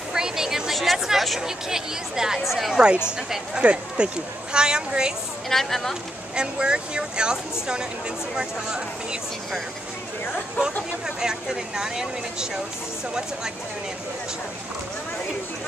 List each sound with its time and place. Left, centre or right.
0.1 s a sound: centre
0.7 s chatter: centre
1.4 s speech: centre
3.1 s speech: centre
5.5 s speech: centre
6.3 s speech: centre
8.4 s speech: centre
11.1 s speech: centre